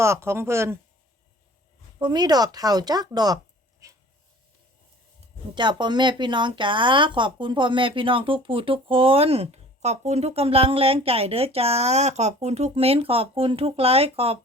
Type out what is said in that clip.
อกของเพิ่น บ่มีดอกเฒ่าจักดอก จ้าพ่อแม่พี่น้องจ้าขอบคุณพ่อแม่พี่น้องทุกผู้ทุกคน ขอบคุณทุกกำลังแรงใจเด้อจ้า ขอบคุณทุกเม้นต์ขอบคุณทุกไลค์ขอบ